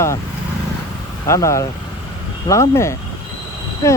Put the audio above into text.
ஆனால் நாமே.